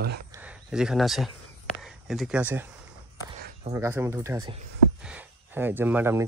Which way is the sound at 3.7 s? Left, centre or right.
Centre.